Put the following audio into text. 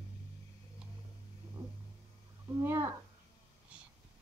У меня.